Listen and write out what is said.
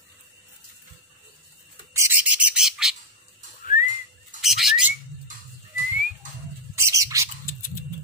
(no speech)